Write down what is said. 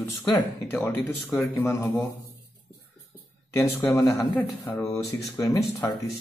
Square. এতিয়া altitude square কিমান হ'ব? 10 স্কুৱেৰ মানে 100 আৰু 6 square means 30।